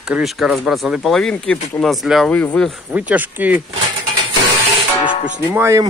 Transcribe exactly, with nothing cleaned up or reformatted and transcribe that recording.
Крышка разбирается на две половинки. Тут у нас для вы, вы, вытяжки. Крышку снимаем.